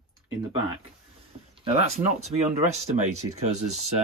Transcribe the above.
in the back. Now that's not to be underestimated, because as